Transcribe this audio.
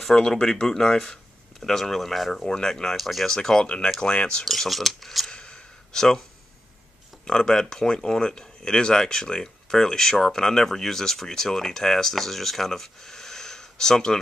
For a little bitty boot knife, it doesn't really matter. Or neck knife, I guess. They call it a necklance or something. So, not a bad point on it. It is actually fairly sharp, and I never use this for utility tasks. This is just kind of something.